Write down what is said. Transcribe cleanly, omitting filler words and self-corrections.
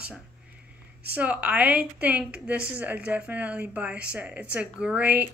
So I think this is a definitely buy set. It's a great